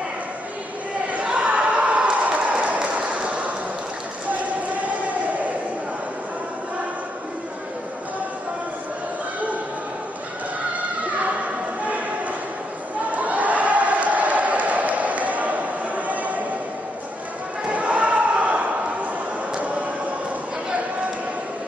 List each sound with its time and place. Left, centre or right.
1.1 s crowd: right
4.3 s basketball bounce: right
13.1 s crowd: right
17.6 s a sound: right